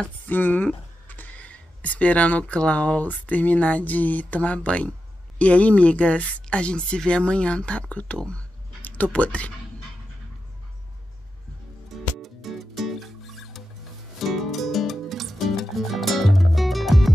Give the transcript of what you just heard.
Assim, esperando o Klaus terminar de tomar banho. E aí, amigas, a gente se vê amanhã, tá? Porque eu tô podre.